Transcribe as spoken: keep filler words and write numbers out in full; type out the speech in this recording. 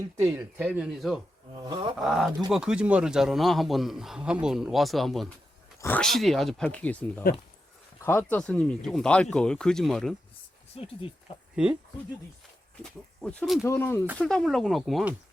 일 대일 대면에서 아, 누가 거짓말을 잘하나 한번 한번 와서 한번 확실히 아주 밝히겠습니다. 가짜 스님이 조금 나을 걸 거짓말은. 소주도 있다. 예? 소주도 있어. 어, 술은 저거는 술 담으려고 놨구만.